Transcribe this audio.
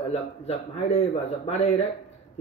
Lập dập 2D và dập 3D đấy.